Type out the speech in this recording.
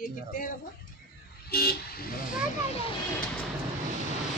ये कितने हैं बाबा?